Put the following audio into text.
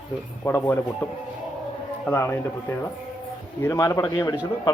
ഒരു കുട പോലെ പൊട്ടും. അതാണ് ഇതിന്റെ പ്രത്യേകത. ഈ ഒരു മാലപ്പടക്കം ഞാൻ മേടിച്ചുള്ളൂ.